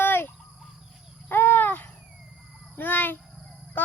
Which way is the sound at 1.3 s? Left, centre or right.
Left.